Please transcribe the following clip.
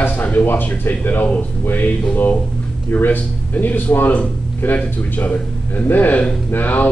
Last time you'll watch your tape, that elbow is way below your wrist, and you just want them connected to each other. And then now.